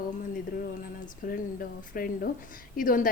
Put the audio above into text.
ತೊಗೊಂಬಂದಿದ್ರು ನನ್ನ husband friend. ಇದೊಂದು.